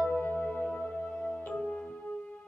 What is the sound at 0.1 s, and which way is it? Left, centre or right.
Music, left.